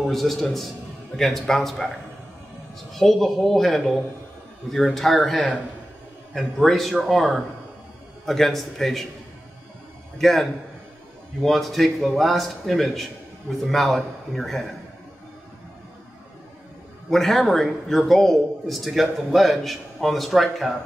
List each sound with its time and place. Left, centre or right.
0.0 s a man's voice: centre
2.9 s a man's voice: centre
10.1 s a man's voice: centre
17.1 s a man's voice: centre